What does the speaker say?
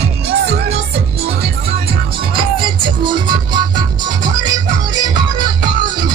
सुनो सुनो रे सजन, ऐसे छुओ ना बदन, भोरे भोरे मोरा तन।